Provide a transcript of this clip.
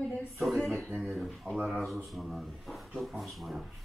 Çok ekmeklerini yedim. Allah razı olsun onlardan. Çok pansuman yaptım.